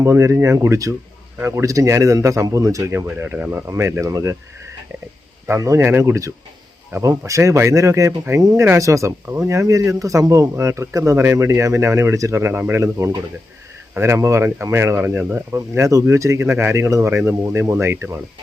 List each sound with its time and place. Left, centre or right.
0.0 s speech: right
1.4 s speech: right
1.6 s speech: right
3.3 s speech: centre
3.7 s speech: right
5.5 s speech: right
12.8 s speech: right